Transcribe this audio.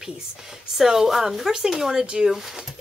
Piece. So the first thing you want to do